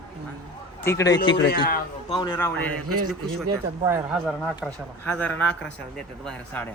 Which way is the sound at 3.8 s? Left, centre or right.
Centre.